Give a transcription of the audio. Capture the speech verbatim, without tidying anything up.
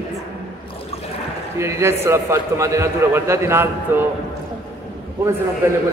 Il resto l'ha fatto Madre Natura, guardate in alto come sono belle quelle.